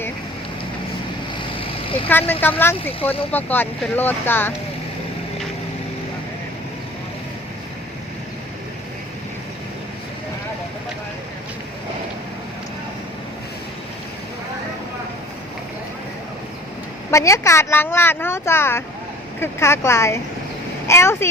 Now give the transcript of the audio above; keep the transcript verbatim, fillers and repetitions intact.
อีกคันหนึ่งกำลังสิคนอุปกรณ์ขึ้นรถจ้า บรรยากาศหลังลานเฮาจ้า คึกคักหลาย แอล สี่.